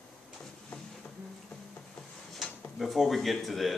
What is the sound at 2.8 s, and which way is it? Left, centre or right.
Speech, centre.